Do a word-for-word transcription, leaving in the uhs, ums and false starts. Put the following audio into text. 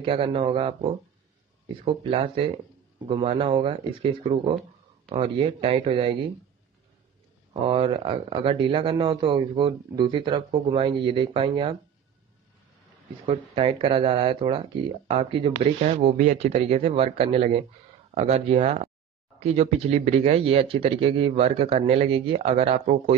क्या करना होगा, आपको इसको प्लास से घुमाना होगा इसके स्क्रू को, और ये टाइट हो जाएगी। और अगर ढीला करना हो तो इसको दूसरी तरफ को घुमाएंगे, ये देख पाएंगे आप। इसको टाइट करा जा रहा है थोड़ा कि आपकी जो ब्रिक है वो भी अच्छी तरीके से वर्क करने लगे। अगर जी हाँ, आपकी जो पिछली ब्रिक है ये अच्छी तरीके की वर्क करने लगेगी। अगर आपको कोई।